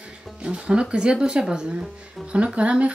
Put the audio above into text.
خنک که زیاد باشه باز خنک آدم.